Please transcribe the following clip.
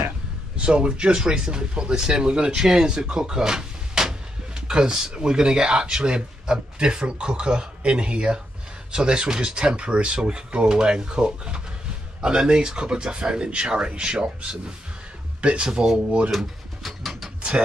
So we've just recently put this in. We're going to change the cooker because we're going to get actually a different cooker in here. So this was just temporary so we could go away and cook. And then these cupboards I found in charity shops and bits of old wood and